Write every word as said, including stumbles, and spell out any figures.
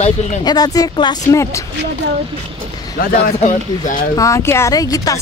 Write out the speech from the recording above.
यता चाहिँ क्लासमेट के अरे गीता।